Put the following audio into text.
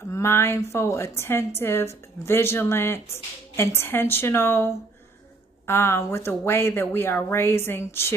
mindful, attentive, vigilant, intentional with the way that we are raising children.